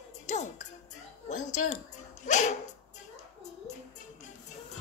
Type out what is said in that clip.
Dog. Well done.